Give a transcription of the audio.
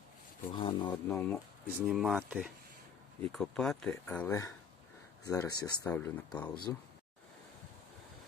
Погано одному знімати і копати, але зараз я ставлю на паузу.